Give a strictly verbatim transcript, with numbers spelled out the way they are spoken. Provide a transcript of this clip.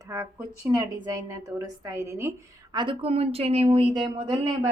ಕುಚ್ಚಿನ ಡಿಸೈನ್ನ ತೋರಿಸ್ತಾ ಇದ್ದೀನಿ. ಅದಕ್ಕೂ ಮುಂಚೆ ನೀವು ಇದೇ ಮೊದಲನೇ.